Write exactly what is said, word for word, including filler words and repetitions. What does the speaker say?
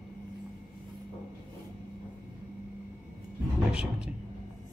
देख सकते हैं।